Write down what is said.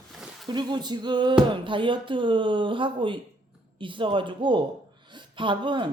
그리고 지금 다이어트 하고 있어가지고 밥은.